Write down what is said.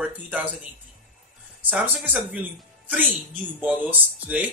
2018. Samsung is unveiling three new models today.